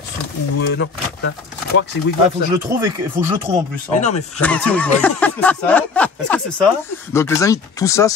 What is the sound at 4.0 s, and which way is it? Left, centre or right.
Speech, centre.